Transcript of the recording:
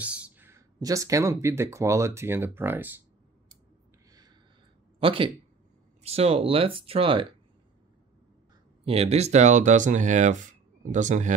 Just cannot beat the quality and the price. Okay, so let's try. Yeah, this dial doesn't have